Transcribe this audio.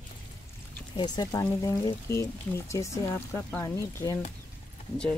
ऐसे पानी देंगे कि नीचे से आपका पानी ड्रेन।